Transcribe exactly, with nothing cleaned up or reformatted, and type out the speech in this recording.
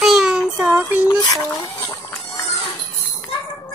Ayan, so okay na to.